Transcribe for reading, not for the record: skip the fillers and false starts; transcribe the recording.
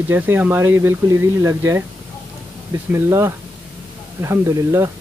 जैसे हमारे ये बिल्कुल इजीली लग जाए। बिस्मिल्लाह, अल्हम्दुलिल्लाह।